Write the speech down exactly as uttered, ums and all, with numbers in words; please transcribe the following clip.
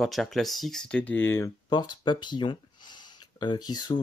Portières classiques, c'était des portes papillons euh, qui s'ouvrent.